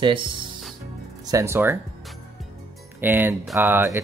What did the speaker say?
Sensor, and it